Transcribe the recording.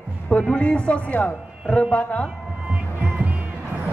Peduli Sosial Rebana.